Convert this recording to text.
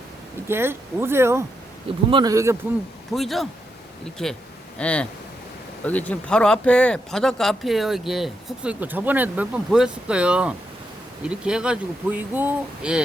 이렇게 오세요. 보면은 여기 보이죠? 이렇게. 예. 여기 지금 바로 앞에 바닷가 앞이에요. 이게 숙소 있고 저번에도 몇 번 보였을 거예요. 이렇게 해가지고 보이고, 예.